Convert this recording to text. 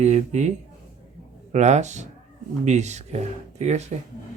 AB plus B square, ঠিক আছে।